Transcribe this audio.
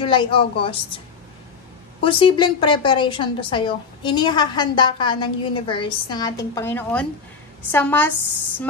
July, August. Posibleng preparation to sa'yo. Inihahanda ka ng universe, ng ating Panginoon, sa mas